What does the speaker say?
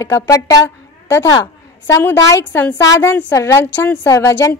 का पट्टा तथा सामुदायिक संसाधन संरक्षण सर्वजन।